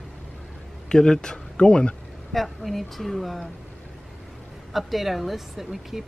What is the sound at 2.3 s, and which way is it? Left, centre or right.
Speech, centre.